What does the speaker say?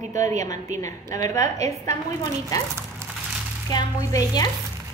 De diamantina. La verdad está muy bonita, queda muy bella.